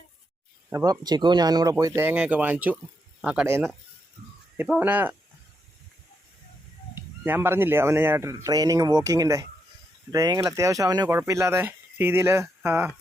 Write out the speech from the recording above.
അപ്പം ചിക്കു ഞാനും കൂടെ പോയി തേങ്ങയൊക്കെ വാങ്ങിച്ചു ആ കടയിൽ നിന്ന്. ഇപ്പോൾ അവന് ഞാൻ പറഞ്ഞില്ലേ, അവന് ഞാൻ ട്രെയിനിങ്, വോക്കിങ്ങിന്റെ ട്രെയിനിങ്ങിൽ അത്യാവശ്യം അവന് കുഴപ്പമില്ലാതെ രീതിയിൽ.